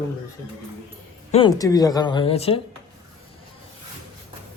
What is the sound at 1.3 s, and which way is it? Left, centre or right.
A man's voice, centre.